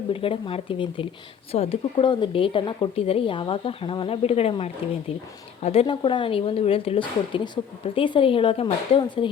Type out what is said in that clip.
ಬಿಡುಗಡೆ ಮಾಡ್ತೀವಿ ಅಂತೇಳಿ. ಸೊ ಅದಕ್ಕೂ ಕೂಡ ಒಂದು ಡೇಟನ್ನು ಕೊಟ್ಟಿದ್ದಾರೆ, ಯಾವಾಗ ಹಣವನ್ನು ಬಿಡುಗಡೆ ಮಾಡ್ತೀವಿ ಅಂತೇಳಿ. ಅದನ್ನು ಕೂಡ ನಾನು ಈ ಒಂದು ವಿಡಿಯೋ ತಿಳಿಸ್ಕೊಡ್ತೀನಿ. ಸೊ ಪ್ರತಿ ಸರಿ ಹೇಳುವಾಗೆ ಮತ್ತೆ ಒಂದು ಸರಿ.